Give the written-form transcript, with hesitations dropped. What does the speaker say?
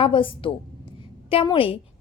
असतो. त्यामुळे.